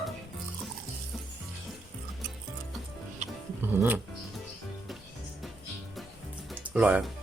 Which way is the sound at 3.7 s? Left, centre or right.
Centre.